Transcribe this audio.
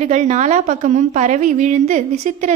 நாலா பக்கமும் பரவி விழுந்து விசித்திர.